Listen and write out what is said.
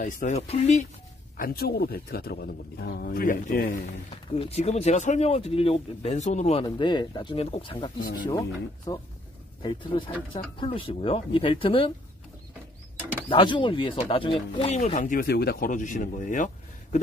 있어요. 풀리 안쪽으로 벨트가 들어가는 겁니다. 풀리 안쪽으로. 예. 지금은 제가 설명을 드리려고 맨손으로 하는데 나중에는 꼭 장갑 끼십시오. 예. 그래서 벨트를 살짝 풀르시고요. 이 벨트는 나중을 위해서, 나중에 꼬임을 방지해서 여기다 걸어주시는 거예요.